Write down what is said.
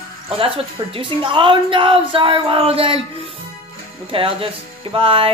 Oh, that's what's producing. Oh no! Sorry, Waddle Dee! Okay, I'll just... Goodbye.